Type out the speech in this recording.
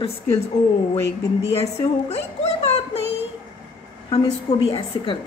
Skills. ओ, एक बिंदी ऐसे हो गई, कोई बात नहीं, हम इसको भी ऐसे कर।